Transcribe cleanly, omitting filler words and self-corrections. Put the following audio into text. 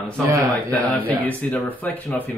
Something like that. And I think you see the reflection of him.